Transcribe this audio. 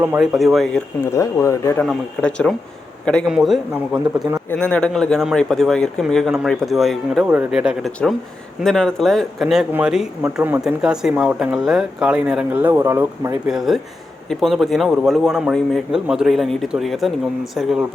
மழை பதிவாகி இருக்குங்கிறத ஒரு டேட்டா நமக்கு கிடைச்சிரும். கிடைக்கும் போது நமக்கு வந்து பார்த்திங்கன்னா எந்தெந்த இடங்களில் கனமழை பதிவாகியிருக்கு, மிக கனமழை பதிவாகிருக்குங்கிற ஒரு டேட்டா கிடைச்சிரும். இந்த நேரத்தில் கன்னியாகுமரி மற்றும் தென்காசி மாவட்டங்களில் காலை நேரங்களில் ஓரளவுக்கு மழை பெய்தது. இப்போ வந்து பார்த்திங்கன்னா ஒரு வலுவான மழை மேகங்கள் மதுரையில் நீடித்து வருகிறத நீங்கள் வந்து செயற்கைக்கோள்.